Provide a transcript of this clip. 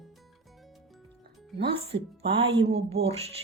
Насипаємо борщ.